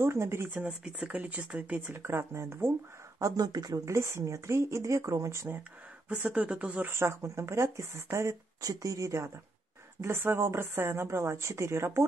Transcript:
Наберите на спицы количество петель, кратное 2, одну петлю для симметрии и 2 кромочные. Высоту этот узор в шахматном порядке составит 4 ряда. Для своего образца я набрала 4 раппорта.